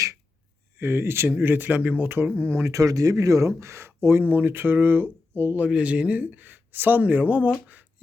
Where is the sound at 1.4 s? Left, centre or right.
Right.